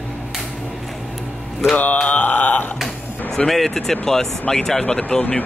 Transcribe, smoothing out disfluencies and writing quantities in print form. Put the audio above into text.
So we made it to Tip Plus. Mikey Tower's about to build a new